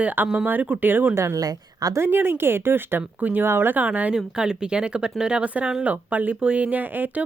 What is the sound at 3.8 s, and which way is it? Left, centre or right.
Speech, right.